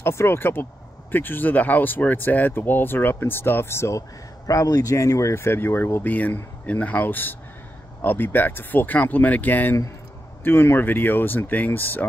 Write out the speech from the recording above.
I'll throw a couple pictures of the house where it's at. The walls are up and stuff, so probably January or February we'll be in the house. I'll be back to full complement again, doing more videos and things.